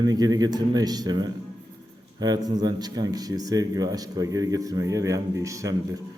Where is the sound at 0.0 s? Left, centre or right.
Centre.